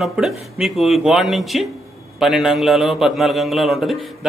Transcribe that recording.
అప్పుడే మీకు ఈ గోడ నుంచి 12 అంగుళాలు 14 అంగుళాలు ఉంటుంది.